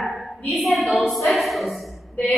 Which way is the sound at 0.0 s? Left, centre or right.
Centre.